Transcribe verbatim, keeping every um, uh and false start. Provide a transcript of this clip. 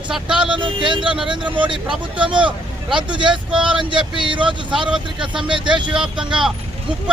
చట్టాలను కేంద్ర నరేంద్ర మోడీ ప్రభుత్వము రద్దు చేసుకోవాలని చెప్పి ఈరోజు సార్వత్రిక సమ్మె దేశవ్యాప్తంగా ముప్పై.